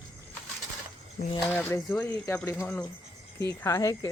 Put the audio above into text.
ને હવે આપણે જોઈએ કે આપણી હોનું ઘી ખાહે કે.